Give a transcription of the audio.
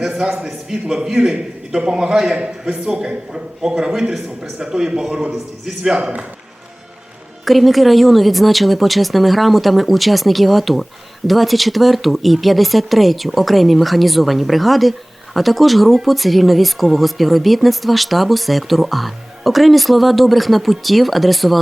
Не засне світло віри і допомагає високе покровительство Пресвятої Богородиці. Зі святом! Керівники району відзначили почесними грамотами учасників АТО 24-ту і 53-ю окремі механізовані бригади, а також групу цивільно-військового співробітництва штабу сектору А. Окремі слова добрих напуттів адресували.